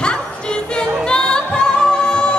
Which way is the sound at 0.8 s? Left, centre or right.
Centre.